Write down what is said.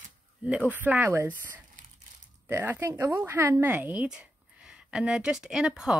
Little flowers that I think are all handmade, and they're just in a pot.